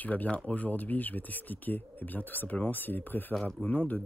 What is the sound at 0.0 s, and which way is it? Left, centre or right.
Speech, left.